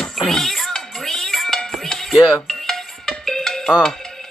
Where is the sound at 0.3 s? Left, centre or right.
Centre.